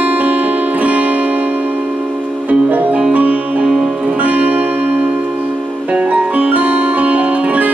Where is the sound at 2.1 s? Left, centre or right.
Centre.